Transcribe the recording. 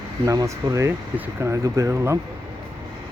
নামাজ পড়ে কিছুক্ষণ আগে বের হলাম।